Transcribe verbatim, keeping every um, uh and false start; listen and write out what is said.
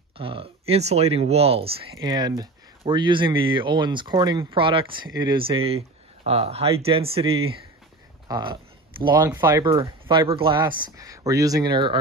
Uh, insulating walls, and we're using the Owens Corning product. It is a uh, high density, uh, long fiber fiberglass. We're using in our, our